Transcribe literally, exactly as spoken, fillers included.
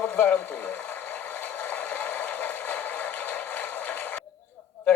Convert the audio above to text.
Gwarantuję.